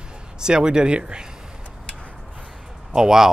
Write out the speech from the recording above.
See how we did here. Oh, wow.